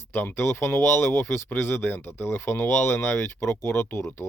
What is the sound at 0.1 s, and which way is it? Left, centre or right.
Speech, left.